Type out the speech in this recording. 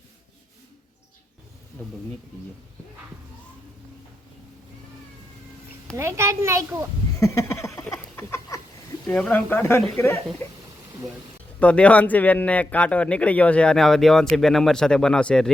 લગભગ નીકળી ગયો. લઈ કાઢ નાખ્યું. હમણાં કાંટો નીકળે. તો દેવાંશી બેન ને કાંટો નીકળી ગયો છે અને હવે દેવાંશી બેન અમારી સાથે બનાવશે.